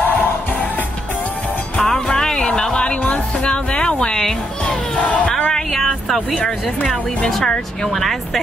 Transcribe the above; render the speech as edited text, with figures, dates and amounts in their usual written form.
All right, nobody wants to go that way. All right, y'all, so we are just now leaving church, and when I say